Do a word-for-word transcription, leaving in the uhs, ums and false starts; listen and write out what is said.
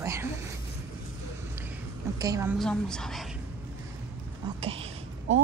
Ver. Ok, vamos, vamos a ver. Ok. Oh.